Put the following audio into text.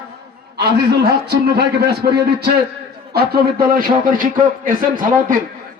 আজিজুল হক চুন্নু ভাইকে ব্যাস পরিয়ে দিচ্ছে অত্র বিদ্যালয়ের সহকারী শিক্ষক SM Salauddin.